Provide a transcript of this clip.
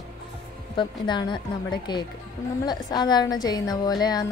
അപ്പം ഇതാണ് നമ്മുടെ കേക്ക്. അപ്പം നമ്മൾ സാധാരണ ചെയ്യുന്ന പോലെ ആ